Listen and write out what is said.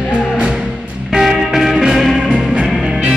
(no speech)